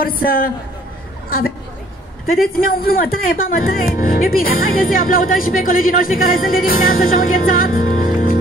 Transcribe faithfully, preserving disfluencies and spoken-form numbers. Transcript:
Să avem... Vedeți, nu mă taie, ba mă taie. E bine, haideți să-i aplaudăm și pe colegii noștri care sunt de dimineață și au înghețat.